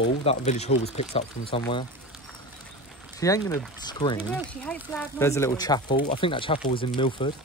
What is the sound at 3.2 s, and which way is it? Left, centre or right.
Speech, centre.